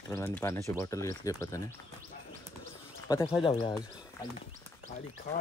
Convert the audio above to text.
आणि पाण्याची बॉटल घेतली पत्याने. पत्या, खाय जाऊया आज. खाली.